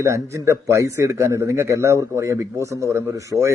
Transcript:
5-ന്റെ പൈസ എടുക്കാനില്ല. നിങ്ങൾക്ക് എല്ലാവർക്കും അറിയാം, ബിഗ് ബോസ് എന്ന് പറയുന്ന ഒരു ഷോ.